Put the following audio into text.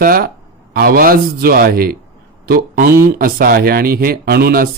आवाज जो आहे तो अंग असा आहे आणि हे अनुनासिक.